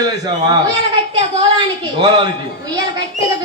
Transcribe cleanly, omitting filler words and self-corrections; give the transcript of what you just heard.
వేసావా? ఉయ్యలు కట్టే దూలానికి. దూరానికి. ఉయ్యలు గట్టిగా.